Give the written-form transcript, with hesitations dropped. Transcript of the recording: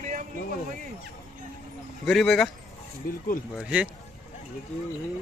गरीब आहे का? बिलकुल. बरं, हे? हे.